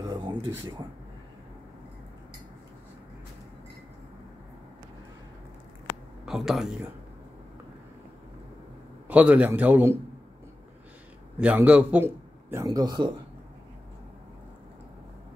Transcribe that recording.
皇帝喜欢。好大一个，或者两条龙，两个凤，两个鹤。